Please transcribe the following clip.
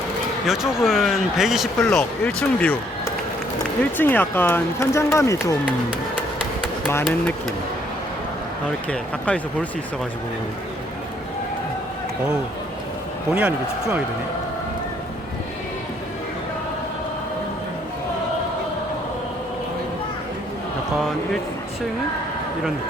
이쪽은 120블럭 1층 view. 1층이 약간 현장감이 좀 많은 느낌. 이렇게 가까이서 볼 수 있어가지고 어우, 본의 아니게 집중하게 되네. 약간 1층은 이런 느낌.